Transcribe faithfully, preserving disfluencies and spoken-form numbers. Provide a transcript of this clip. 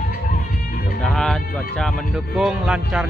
Mudah-mudahan cuaca mendukung, lancar.